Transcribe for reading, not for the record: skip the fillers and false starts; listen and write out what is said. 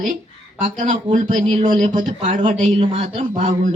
పక్కన కూలిపోయిన ఇల్లు లేకపోతే పాడుపడ్డ ఇల్లు మాత్రం బాగుండదు.